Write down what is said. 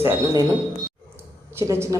నేను చిన్న చిన్న.